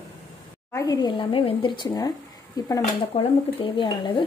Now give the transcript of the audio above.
காய்கறி எல்லாமே வெந்துருச்சுங்க. இப்போ நம்ம இந்த குழம்புக்கு தேவையான அளவு